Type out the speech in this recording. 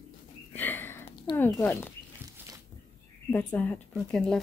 Oh God, that's a heartbroken love.